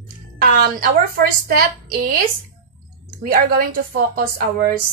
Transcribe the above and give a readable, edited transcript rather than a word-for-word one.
Our first step is we are going to focus our